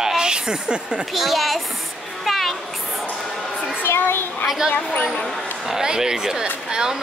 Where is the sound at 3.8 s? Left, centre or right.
Left.